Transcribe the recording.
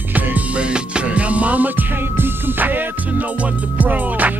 Can't maintain. Now mama can't be compared to no other broad.